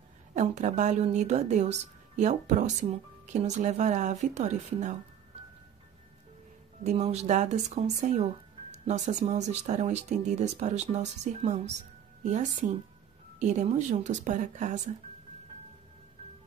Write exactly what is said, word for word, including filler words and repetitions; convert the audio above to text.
É um trabalho unido a Deus e ao próximo que nos levará à vitória final. De mãos dadas com o Senhor, nossas mãos estarão estendidas para os nossos irmãos e assim iremos juntos para casa.